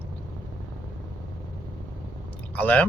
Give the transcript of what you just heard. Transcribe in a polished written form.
Але.